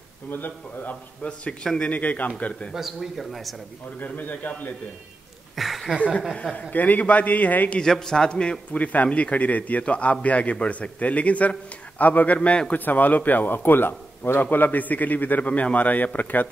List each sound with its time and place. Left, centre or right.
0.3 s a man's voice: left
1.2 s a man's voice: left
2.7 s speech: centre
4.0 s a man's voice: left
5.6 s a sound: centre
6.7 s a man's voice: left
7.8 s a man's voice: centre
12.7 s a man's voice: left